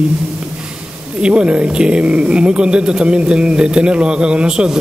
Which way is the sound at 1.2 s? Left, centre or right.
Right.